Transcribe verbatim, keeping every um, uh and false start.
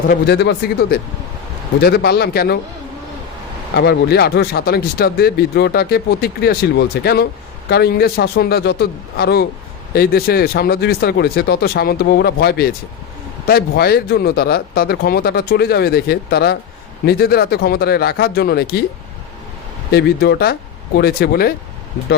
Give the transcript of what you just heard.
কথাটা বুঝাতে পারছি কি তোদের? বুঝাতে পারলাম কেন? আবার বলি, আঠেরোশো সাতান্ন খ্রিস্টাব্দে বিদ্রোহটাকে প্রতিক্রিয়াশীল বলছে কেন? কারণ ইংরেজ শাসনরা যত আরও এই দেশে সাম্রাজ্য বিস্তার করেছে, তত সামন্তবাবুরা ভয় পেয়েছে। তাই ভয়ের জন্য তারা তাদের ক্ষমতাটা চলে যাবে দেখে তারা নিজেদের হাতে ক্ষমতাটা রাখার জন্য নাকি এই বিদ্রোহটা করেছে বলে।